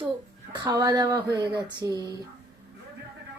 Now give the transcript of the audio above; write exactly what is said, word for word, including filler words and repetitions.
তো খাওয়া দাওয়া হয়ে গেছে।